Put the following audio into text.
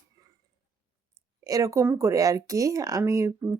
এরকম করে আর কি। আমি।